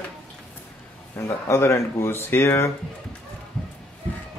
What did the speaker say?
And the other end goes here.